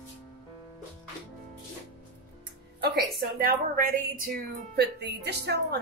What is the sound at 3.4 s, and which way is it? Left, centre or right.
Speech, right.